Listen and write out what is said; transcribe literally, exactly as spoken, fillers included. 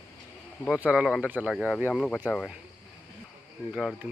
बहुत सारा लोग अंदर चला गया, अभी हम लोग बचा हुआ है। गार्डन।